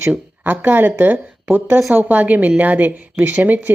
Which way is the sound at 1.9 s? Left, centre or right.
Right.